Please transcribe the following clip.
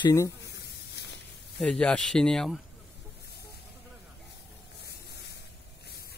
এই যে আশ্বিনী আম।